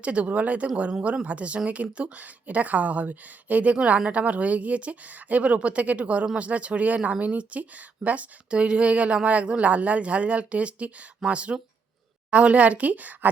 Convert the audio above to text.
হচ্ছে দুপুরবেলা একদম গরম গরম ভাতের সঙ্গে কিন্তু এটা খাওয়া হবে। এই দেখুন রান্নাটা আমার হয়ে গিয়েছে। এবার ওপর থেকে একটু গরম মশলা ছড়িয়ে নামিয়ে নিচ্ছি। ব্যাস, তৈরি হয়ে গেল আমার একদম লাল লাল ঝাল ঝাল টেস্টি মাশরুম। তাহলে আর কি।